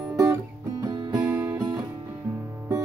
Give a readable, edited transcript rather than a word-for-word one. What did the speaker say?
(no speech)